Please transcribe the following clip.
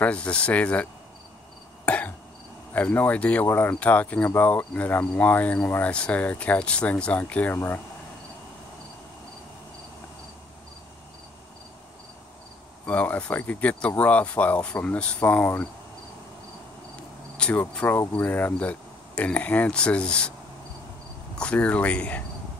Tries to say that I have no idea what I'm talking about and that I'm lying when I say I catch things on camera. Well, if I could get the raw file from this phone to a program that enhances clearly.